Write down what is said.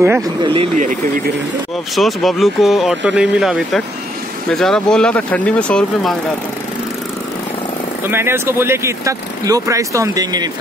ले लिया एक वीडियो में। तो अफसोस बबलू को ऑटो नहीं मिला अभी तक, बेचारा बोल रहा था ठंडी में 100 रुपये मांग रहा था। तो मैंने उसको बोले कि इतना लो प्राइस तो हम देंगे नहीं।